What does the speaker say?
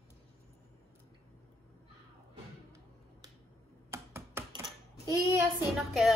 Y así nos queda.